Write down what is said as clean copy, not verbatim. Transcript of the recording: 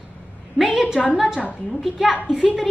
मैं ये जानना चाहती हूँ कि क्या इसी तरीके